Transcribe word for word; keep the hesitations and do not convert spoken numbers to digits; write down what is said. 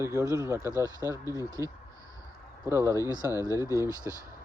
Gördünüz mü arkadaşlar? Bilin ki buralara insan elleri değmiştir.